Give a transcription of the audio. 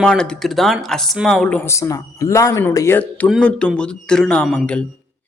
திக்ர் தான் அஸ்மாவுல் ஹுஸ்னா, அல்லாஹ்வினுடைய 99 திருநாமங்கள்.